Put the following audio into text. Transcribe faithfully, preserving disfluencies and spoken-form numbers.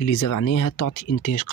اللي زرعناها تعطي إنتاج.